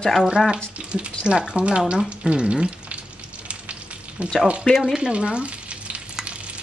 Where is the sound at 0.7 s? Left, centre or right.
Right.